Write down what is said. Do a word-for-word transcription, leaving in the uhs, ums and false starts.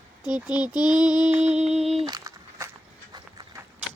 Ti ti ti.